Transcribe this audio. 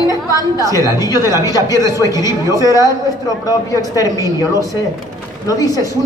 Me espanta. Si el anillo de la vida pierde su equilibrio, será nuestro propio exterminio, lo sé. Lo dice Sun.